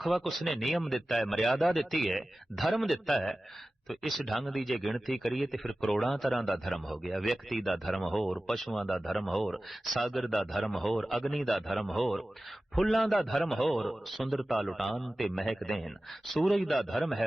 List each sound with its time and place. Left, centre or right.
0.0 s speech: centre